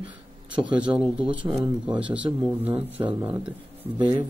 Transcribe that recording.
Çox hecalı olduğu üçün onun müqayisəsi more-la düzəlməlidir. B.